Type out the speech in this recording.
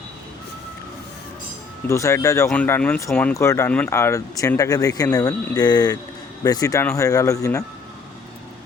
দু সাইডটা যখন টানবেন সমান করে টানবেন, আর চেনটাকে দেখে নেবেন যে বেশি টান হয়ে গেল কি না।